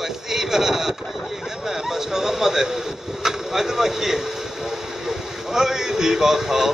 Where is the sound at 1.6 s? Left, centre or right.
Centre.